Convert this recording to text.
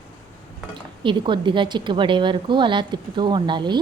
ఇది కొద్దిగా చిక్కబడే వరకు అలా తిప్పుతూ ఉండాలి.